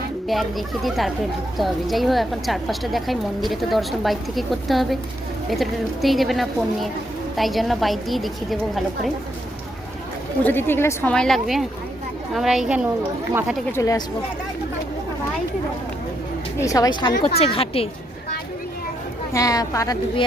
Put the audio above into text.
Bag রেখে দিয়ে তারপরে ঢুকতে হবে। যাই হোক, এখন চারপাশটা দেখাই। মন্দিরে তো দর্শন বাইরে থেকে করতে হবে, ভেতরে ঢুকতেই দেবে না ফোন নিয়ে, তাই জন্য বাইর দিয়ে দেখিয়ে দেবো ভালো করে। পুজো দিতে গেলে সময় লাগবে, আমরা এইখানে মাথা টেকে চলে আসবো। এই সবাই স্নান করছে ঘাটে। হ্যাঁ, পাটা ডুবিয়ে।